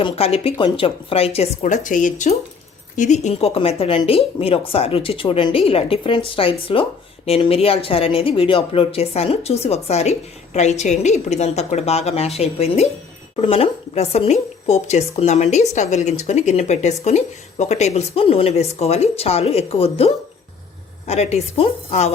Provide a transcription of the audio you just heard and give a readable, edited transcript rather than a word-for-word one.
కలిపి కొంచెం ఫ్రై చేసి కూడా చేయొచ్చు. ఇది ఇంకొక మెథడ్ అండి. మీరు ఒకసారి రుచి చూడండి. ఇలా డిఫరెంట్ స్టైల్స్లో నేను మిరియాల చారు అనేది వీడియో అప్లోడ్ చేశాను, చూసి ఒకసారి ట్రై చేయండి. ఇప్పుడు ఇదంతా కూడా బాగా మ్యాష్ అయిపోయింది. ఇప్పుడు మనం రసంని పోపు చేసుకుందామండి. స్టవ్ వెలిగించుకొని గిన్నె పెట్టేసుకొని 1 టేబుల్ స్పూన్ నూనె వేసుకోవాలి, చాలు, ఎక్కువ వద్దు. అర టీ స్పూన్ ఆవాలు.